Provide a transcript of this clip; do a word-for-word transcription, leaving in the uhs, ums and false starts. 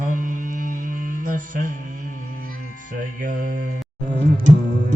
ન સંશય.